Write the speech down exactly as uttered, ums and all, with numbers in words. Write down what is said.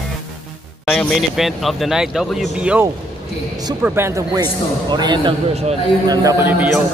Yung main event of the night, W B O Super Bantamweight Oriental version ng W B O.